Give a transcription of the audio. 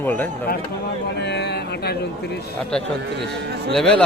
বলে? 28 29। 28 29 লেভেল।